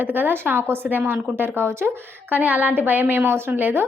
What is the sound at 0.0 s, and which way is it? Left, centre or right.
Speech, right.